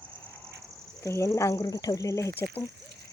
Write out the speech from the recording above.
तर हे नांगरून ठेवलेलं ह्याच्यातून.